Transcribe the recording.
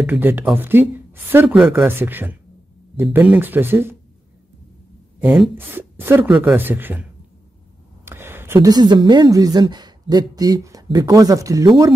To that of the circular cross section, the bending stresses in circular cross section. So this is the main reason that because of the lower